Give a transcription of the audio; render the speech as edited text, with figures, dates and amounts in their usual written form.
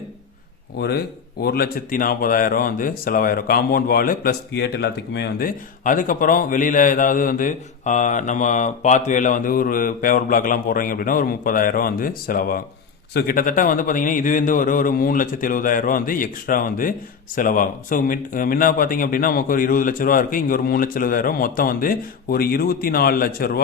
ஒரு 1,40,000 ரூபா வந்து செலவாயிரும். காம்பவுண்ட் வாலு ப்ளஸ் கேட் எல்லாத்துக்குமே வந்து. அதுக்கப்புறம் வெளியில் ஏதாவது வந்து நம்ம பாத்வேல வந்து ஒரு பேவர் பிளாக்லாம் போடுறீங்க அப்படின்னா ஒரு 30,000 ரூபா வந்து செலவாகும். ஸோ கிட்டத்தட்ட வந்து பார்த்தீங்கன்னா இது வந்து ஒரு 3,70,000 ரூபா வந்து எக்ஸ்ட்ரா வந்து செலவாகும். ஸோ முன்னா பார்த்தீங்க அப்படின்னா நமக்கு ஒரு 20 லட்ச ரூபா இருக்குது. இங்கே ஒரு 3,70,000 ரூபா, மொத்தம் வந்து ஒரு 24 லட்ச ரூபா.